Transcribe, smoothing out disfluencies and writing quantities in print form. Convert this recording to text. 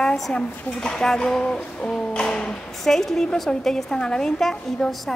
Se han publicado 6 libros, ahorita ya están a la venta, y 2 a